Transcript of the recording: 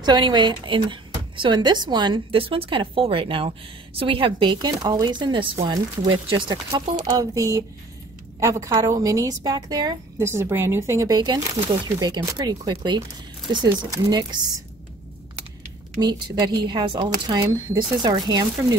So anyway, in this one, this one's kind of full right now. So we have bacon always in this one with just a couple of the avocado minis back there. This is a brand new thing of bacon. We go through bacon pretty quickly. This is Nick's meat that he has all the time. This is our ham from New